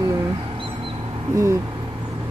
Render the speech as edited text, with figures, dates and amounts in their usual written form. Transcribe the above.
Y.